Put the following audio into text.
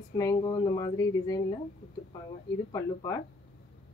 Mango இந்த மாதிரி டிசைனில் கொடுத்துருப்பாங்க. இது பல்லு பார்ட்.